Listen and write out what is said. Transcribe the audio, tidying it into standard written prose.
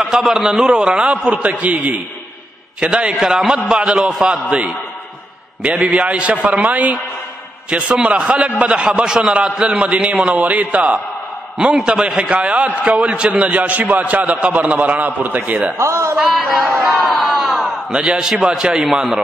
قبر نه نور او رڼا پورته کیږي چې دا کرامت بعد الوفات دی. بیا بی بی عائشه فرمایي چې څومره خلک به د حبشو نه راتلل مدینه منورې ته، مونږ ته به حکایات کول چې نجاشي باچا د قبر نه برنا پورته کېده. نجاشي باچا ایمان.